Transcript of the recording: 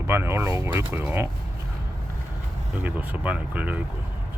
서반에 올라오고 있고요. 여기도 서반에 걸려 있고요.